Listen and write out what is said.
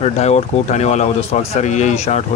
Diode को उठाने वाला हो दोस्तों, अक्सर यही शॉर्ट हो।